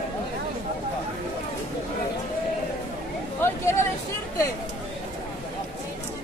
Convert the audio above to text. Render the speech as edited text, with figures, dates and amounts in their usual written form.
Hoy quiero decirte.